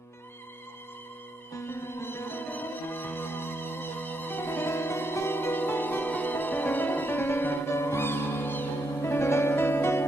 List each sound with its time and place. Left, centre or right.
1.6 s music: left